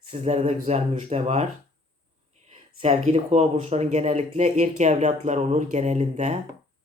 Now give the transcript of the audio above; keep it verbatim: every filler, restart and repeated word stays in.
Sizlere de güzel müjde var. Sevgili kova burçların genellikle erkek evlatlar olur genelinde.